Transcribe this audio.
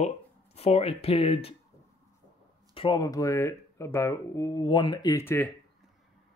40 paid probably about 180.